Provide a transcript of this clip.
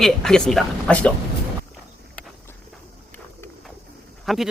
하겠습니다. 아시죠? 한피디.